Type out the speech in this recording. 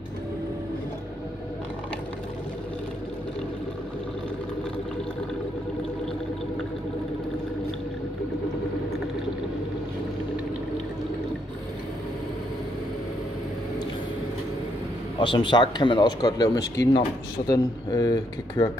Og som sagt kan man også godt lave maskinen om, så den kan køre.